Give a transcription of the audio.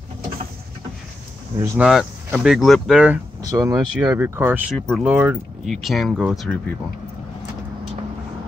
There's not a big lip there, so unless you have your car super lowered, you can go through people.